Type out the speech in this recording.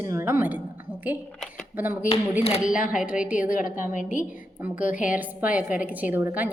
മരുന്ന്. ഓക്കെ, അപ്പോൾ നമുക്ക് ഈ മുടി നല്ല ഹൈഡ്രേറ്റ് ചെയ്ത് കിടക്കാൻ വേണ്ടി നമുക്ക് ഹെയർ സ്പാ ഒക്കെ ഇടയ്ക്ക് ചെയ്ത് കൊടുക്കാം.